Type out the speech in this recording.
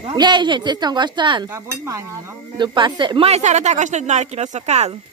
E aí, gente, vocês estão gostando? Tá bom demais, menino. Do passeio. Mãe, a senhora tá gostando de nós aqui na sua casa?